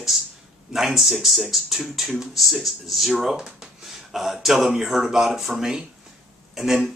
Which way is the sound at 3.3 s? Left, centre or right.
Centre.